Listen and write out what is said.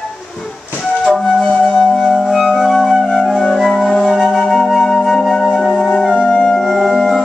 (no speech)